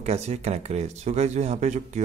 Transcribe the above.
कैसे कनेक्ट करें। So guys जो यहाँ पे जो